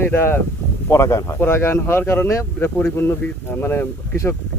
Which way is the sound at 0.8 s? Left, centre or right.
Left.